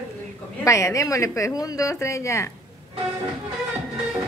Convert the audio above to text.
Vaya, démosle pues, 1, 2, 3, ya.